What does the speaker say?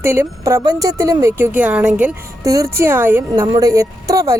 പ്രപഞ്ചത്തിലും വെക്കുകയാണെങ്കിൽ തീർച്ചയായും നമ്മുടെ എത്ര